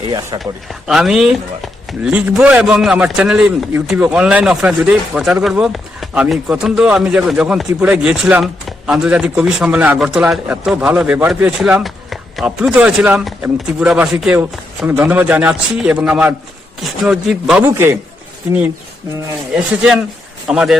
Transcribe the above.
এই আশা করি। আমি লিখবো এবং আমার চ্যানেলে ইউটিউবে অনলাইন অফলাইন দুটোই প্রচার করব। আমি কথন তো আমি যখন ত্রিপুরায় গিয়েছিলাম আন্তর্জাতিক কবি সম্মেলনে আগরতলার, এত ভালো ব্যবহার পেয়েছিলাম, আপ্লুত হয়েছিলাম এবং ত্রিপুরাবাসীকেও সঙ্গে ধন্যবাদ জানাচ্ছি। এবং আমার কৃষ্ণজিৎ বাবুকে, তিনি এসেছেন আমাদের।